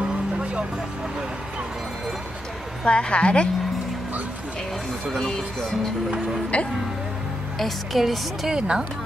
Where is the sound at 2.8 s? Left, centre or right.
Centre.